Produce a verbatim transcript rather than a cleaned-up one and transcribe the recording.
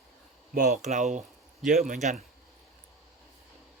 บอกเราเยอะเหมือนกัน